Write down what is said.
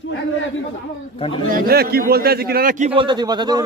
কি বলতে আছে কি দাদা, কি বলতে আছে?